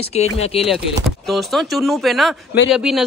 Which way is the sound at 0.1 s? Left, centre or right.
Left.